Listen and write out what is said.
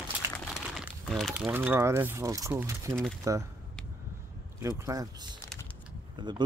That's one rotten. Oh, cool. It came with the new clamps for the boot.